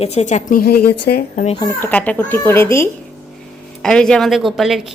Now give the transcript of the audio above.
গেছে, চাটনি হয়ে গেছে। আমি এখন একটু কাটাকুটি করে দিই। আর ওই যে আমাদের গোপালের।